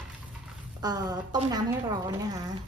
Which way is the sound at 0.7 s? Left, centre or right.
Centre.